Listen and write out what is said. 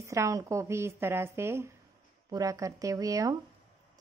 इस राउंड को भी इस तरह से पूरा करते हुए हम।